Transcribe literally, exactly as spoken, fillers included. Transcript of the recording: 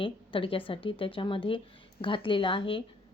तडक्यासाठी त्याच्यामध्ये घातलेला आहे.